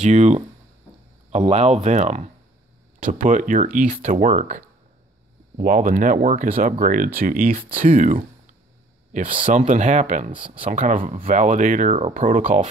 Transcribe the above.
You allow them to put your ETH to work while the network is upgraded to ETH2. If something happens, some kind of validator or protocol